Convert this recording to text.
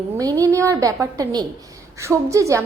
মেনে নেওয়ার ব্যাপারটা নেই। সবজি যেমন।